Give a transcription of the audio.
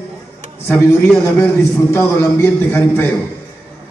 Sabiduría de haber disfrutado el ambiente jaripeo.